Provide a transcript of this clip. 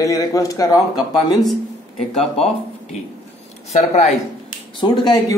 Request कर रहा हूँ। Cuppa means a cup of tea. Surprise, should का एक।